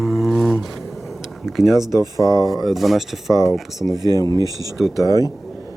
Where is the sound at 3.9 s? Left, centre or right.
Right.